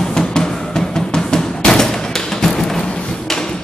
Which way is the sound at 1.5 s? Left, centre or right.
Centre.